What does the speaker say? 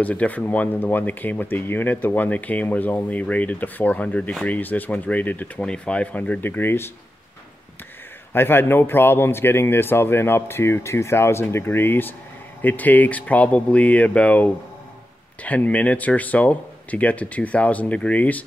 Was a different one than the one that came with the unit. The one that came was only rated to 400 degrees. This one's rated to 2500 degrees. I've had no problems getting this oven up to 2000 degrees. It takes probably about 10 minutes or so to get to 2000 degrees.